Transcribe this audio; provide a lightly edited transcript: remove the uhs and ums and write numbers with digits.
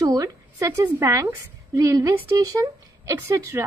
Stored, such as banks, railway station, etc.